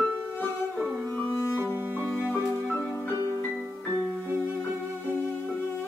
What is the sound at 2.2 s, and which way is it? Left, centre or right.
Music, left.